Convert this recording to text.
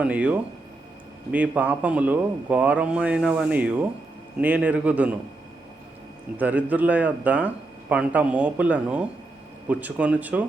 మీ పాపములు ఘోరమైనవనియు నేనెరుగుదును. దరిద్రుల యొద్ద పంట మోపులను పుచ్చుకొనుచు.